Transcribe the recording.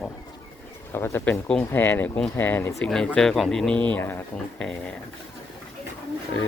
แล้วก็จะเป็นกุ้งแพเนี่ยกุ้งแพนี่ signature ของที่นี่นะฮะกุ้งแพ